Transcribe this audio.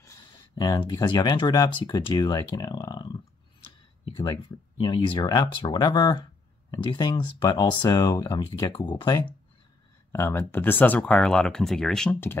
And because you have Android apps, you could do like, you could like, use your apps or whatever and do things, but also you could get Google Play. But this does require a lot of configuration to get.